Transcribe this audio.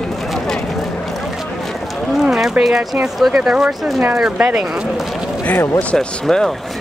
Everybody got a chance to look at their horses. Now they're bedding. Man, what's that smell?